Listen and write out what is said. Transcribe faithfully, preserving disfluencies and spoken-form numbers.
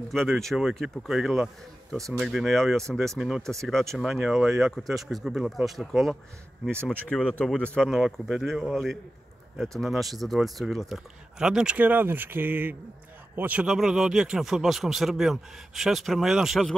Gledajući ovu ekipu koja je igrala, to sam negde i najavio, osamdeset minuta s igračem manje, ovaj, jako teško izgubila prošlo kolo. Nisam očekivao da to bude stvarno ovako ubedljivo, ali eto, na naše zadovoljstvo je bilo tako. Radnički je Radnički i ovo će dobro da odjekne fudbalskom Srbijom. šest prema jedan, šest.